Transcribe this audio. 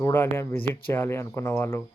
చూడాలి, విజిట్ చేయాలి అనుకున్న వాళ్ళు.